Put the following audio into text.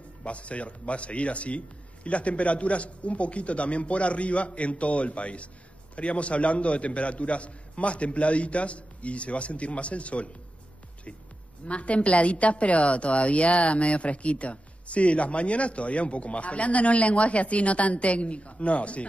Va a seguir así. Y las temperaturas un poquito también por arriba en todo el país. Estaríamos hablando de temperaturas más templaditas y se va a sentir más el sol. Sí. Más templaditas, pero todavía medio fresquito. Sí, las mañanas todavía un poco más. Hablando en un lenguaje así, no tan técnico. No, sí.